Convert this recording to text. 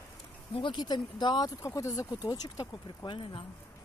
Ну, какие-то... Да, тут какой-то закуточек такой прикольный, да.